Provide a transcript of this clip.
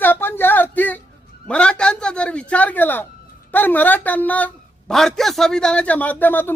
आपण ज्या अर्थी मराठ्यांचा जर विचार केला तर मराठ्यांना भारतीय संविधानाच्या माध्यमातून.